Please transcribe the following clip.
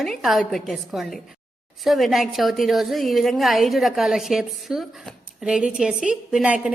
ఆవిరి పెట్టేసుకోండి. సో వినాయక చవితి రోజు ఈ విధంగా 5 రకాల షేప్స్ రెడీ చేసి వినాయకుని.